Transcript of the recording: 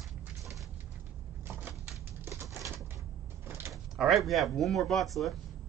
All right, we have one more box left.